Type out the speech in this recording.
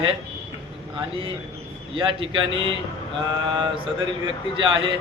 आहे आणि या ठिकाणी सदरील व्यक्ती जे आहे.